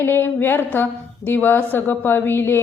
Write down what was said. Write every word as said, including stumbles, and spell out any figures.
व्यर्थ दिवस गपविले.